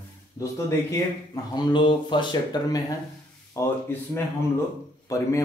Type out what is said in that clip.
दोस्तों देखिए, हम लोग फर्स्ट चैप्टर में हैं और इसमें हम लोग परिमेय।